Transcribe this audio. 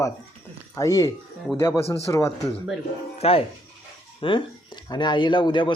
आई, उद्यापासून सुरुवात तुझं. बरोबर. काय हं? आणि आईला उद्यापासून.